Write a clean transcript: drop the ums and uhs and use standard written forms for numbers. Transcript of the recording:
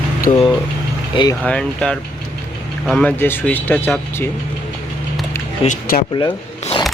তো এই হর্নটার আমরা যে সুইচটা চাপছি, সুইচ চাপলে।